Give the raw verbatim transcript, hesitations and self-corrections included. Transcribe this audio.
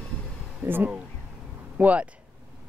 Oh. What?